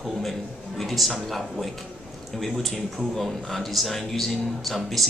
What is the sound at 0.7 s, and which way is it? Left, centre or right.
Speech, centre.